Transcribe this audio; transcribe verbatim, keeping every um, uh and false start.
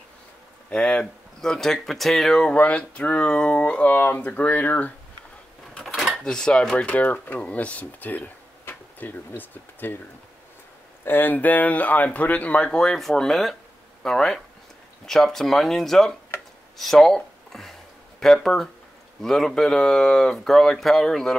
And I'll take potato, run it through um, the grater. This side right there. Oh, missed some potato. Potato, missed the potato. And then I put it in the microwave for a minute. All right. Chop some onions up. Salt, pepper, a little bit of garlic powder, a little